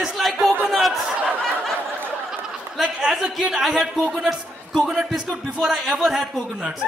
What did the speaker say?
It's like coconuts. Like as a kid, I had coconut biscuit before I ever had coconuts.